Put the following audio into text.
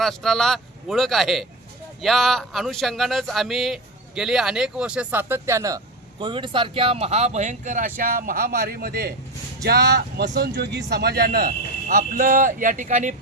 महाराष्ट्राला ओळख आहे. या अनुषंगानंच आम्ही गेली अनेक वर्ष सातत्यानं कोविडसारख्या महाभयंकर अशा महामारीमध्ये ज्या मसनजोगी समाजानं आपलं या ठिकाणी.